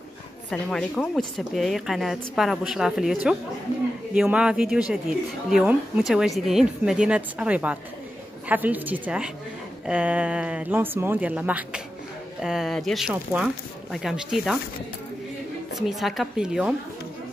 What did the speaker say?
السلام عليكم متتبعي قناة بارا بشرى في اليوتيوب. اليوم فيديو جديد. اليوم متواجدين في مدينة الرباط، حفل افتتاح lancement ديال la marque ديال shampoing، la gamme جديدة سميتها كابيليوم.